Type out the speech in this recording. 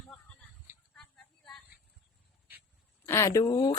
ดู